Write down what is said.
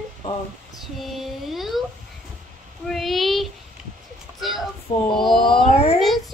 Oh. 2, 3, 2, 4.